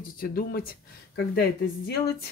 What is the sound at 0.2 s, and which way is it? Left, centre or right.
Speech, left.